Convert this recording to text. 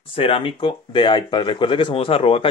cerámico de iPad. Recuerda que somos arroba.